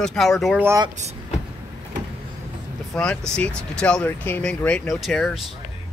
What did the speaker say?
Power door locks. The front, the seats, you can tell that it came in great, no tears.